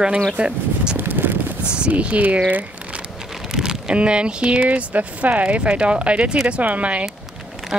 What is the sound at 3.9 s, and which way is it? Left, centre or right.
Speech, right.